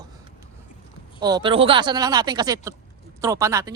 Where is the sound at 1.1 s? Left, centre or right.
Centre.